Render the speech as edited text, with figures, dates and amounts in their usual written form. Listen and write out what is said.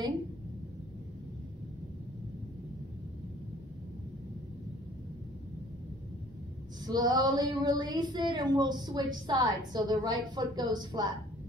Slowly release it and we'll switch sides so the right foot goes flat.